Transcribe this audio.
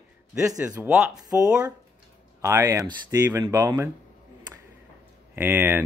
This is What For? I am Stephen Bowman. And